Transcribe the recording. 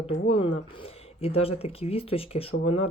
Задоволена. І навіть такі вісточки, що вона.